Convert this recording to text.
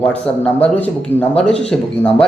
WhatsApp number রয়েছে, booking number রয়েছে, সেই বুকিং নাম্বার।